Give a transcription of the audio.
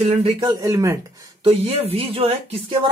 Cylindrical element. तो ये V जो है किसके बराबर?